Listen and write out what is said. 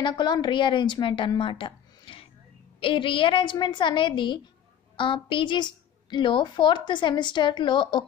పెనకొలాన్ rearrangement అన్నమాట. ఈ rearrangements అనేది పీజీలో ఫోర్త్ సెమిస్టర్లో.